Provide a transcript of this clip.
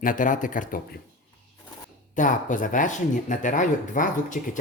Натирати картоплю. Та по завершенні натираю два зубчики.